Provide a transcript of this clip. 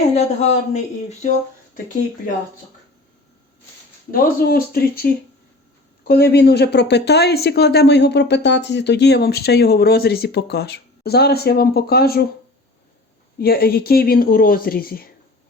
Вигляд гарний і все, такий пляцок. До зустрічі! Коли він уже пропитається, кладемо його пропитатися, тоді я вам ще його в розрізі покажу. Зараз я вам покажу, який він у розрізі.